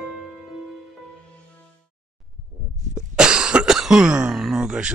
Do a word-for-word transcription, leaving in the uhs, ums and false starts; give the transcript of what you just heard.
Ну-ка.